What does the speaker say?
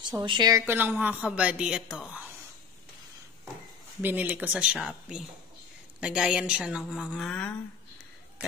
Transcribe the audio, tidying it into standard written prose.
So, share ko lang mga kabady ito. Binili ko sa Shopee. Lagayan siya ng mga